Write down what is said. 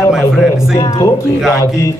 My friend seito gaki.